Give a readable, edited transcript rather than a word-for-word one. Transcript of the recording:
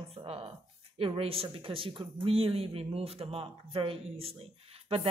eraser because you could really remove the mark very easily. But